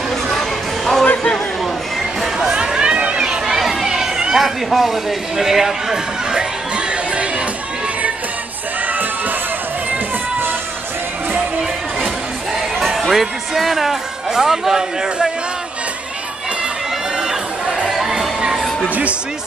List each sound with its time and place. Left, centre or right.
0.3 s a sound: centre
2.3 s a sound: centre
3.2 s chatter: centre
12.7 s speech: centre
17.6 s music: centre
18.4 s music: centre